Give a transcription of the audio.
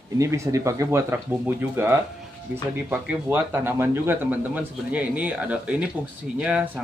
Ini bisa dipakai buat rak bumbu juga, bisa dipakai buat tanaman juga teman-teman. Sebenarnya ini fungsinya.